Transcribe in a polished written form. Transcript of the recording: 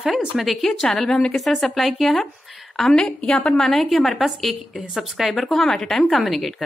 है। इसमें देखिए चैनल में हमने किस तरह से अप्लाई किया है। हमने यहाँ पर माना है कि हमारे पास एक सब्सक्राइबर को हम at a time communicate कर।